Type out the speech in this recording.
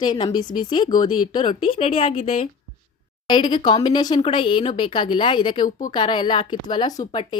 ನಮ್ಮ ಬಿಸಿ ಬಿಸಿ ಗೋಧಿ ಹಿಟ್ಟು ರೊಟ್ಟಿ ರೆಡಿಯಾಗಿದೆ. ಸೈಡ್ಗೆ ಕಾಂಬಿನೇಷನ್ ಕೂಡ ಏನೂ ಬೇಕಾಗಿಲ್ಲ. ಇದಕ್ಕೆ ಉಪ್ಪು ಖಾರ ಎಲ್ಲ ಹಾಕಿತ್ವಲ್ಲ, ಸೂಪರ್.